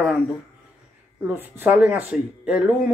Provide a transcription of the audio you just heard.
Grabando. Los salen así. El humo.